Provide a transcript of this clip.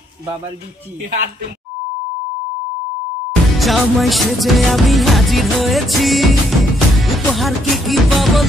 বাবার বিচি। জামাই সেজে আমি হাজির হয়েছি, উপহার কি কি পাবো?